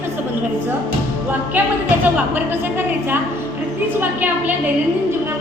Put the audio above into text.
कसं बनवायचं, वाक्यामध्ये त्याचा वापर कसा करायचा आणि तीच वाक्य आपल्या दैनंदिन जीवनामध्ये.